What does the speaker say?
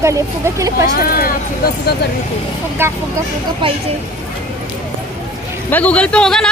गले फुगे के लिए परेशान. फुगा फुगा कर रही थी. फुग्गा फुग्गा फुग्गा पाहिजे. भाई, गूगल पे होगा ना?